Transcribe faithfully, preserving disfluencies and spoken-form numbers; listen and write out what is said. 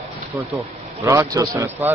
To je to. Vratio se na stvari.